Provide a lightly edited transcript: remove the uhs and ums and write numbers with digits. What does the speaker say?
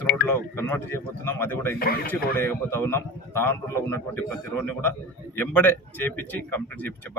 రోడ్లో కన్వర్ట్ చేయబోతున్నాం. అది కూడా ఇంకా మంచి రోడ్ వేయబోతా ఉన్నాం. తాండూరులో ఉన్నటువంటి ప్రతి రోడ్ని కూడా ఎంబడే చేపించి కంప్లీట్ చేయించే.